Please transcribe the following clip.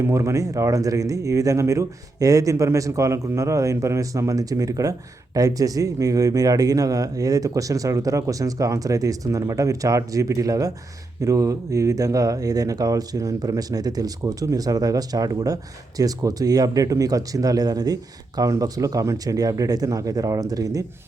More money రావడం జరిగింది. ఈ విధంగా మీరు ఏదైతే ఇన్ఫర్మేషన్ కావాలనుకుంటున్నారో ఆ ఇన్ఫర్మేషన్ సంబంధించి మీరు ఇక్కడ టైప్ చేసి మీరు అడిగిన ఏదైతే క్వశ్చన్స్ అడుగుతారో ఆ క్వశ్చన్స్కి ఆన్సర్ అయితే ఇస్తుందన్నమాట. మీరు చాట్ జీపీటీ లాగా మీరు ఈ విధంగా ఏదైనా కావాల్సిన ఇన్ఫర్మేషన్ అయితే తెలుసుకోవచ్చు. మీరు సరదాగా చాట్ కూడా చేసుకోవచ్చు. ఈ అప్డేట్ మీకు వచ్చిందా లేదా అనేది కామెంట్ బాక్స్లో కామెంట్ చేయండి. ఈ అప్డేట్ అయితే నాకైతే రావడం జరిగింది.